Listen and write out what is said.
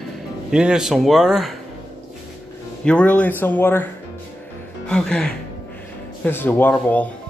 You need some water? You really need some water? Okay. This is a water bowl.